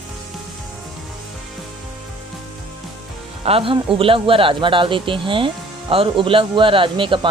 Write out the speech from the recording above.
अब हम उबला हुआ राजमा डाल देते हैं और उबला हुआ राजमे का